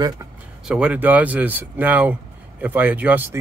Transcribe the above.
So what it does is now if I adjust